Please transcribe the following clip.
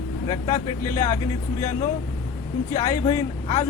रक्ता पेटलेल्या अग्नीत सूर्यानो, तुमची आई बहीण आज.